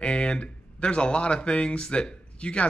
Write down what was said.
And there's a lot of things that you guys